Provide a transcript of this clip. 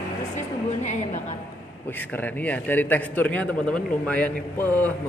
Terus bumbunya ayam bakar. Wih, keren ya. Dari teksturnya teman-teman lumayan nih,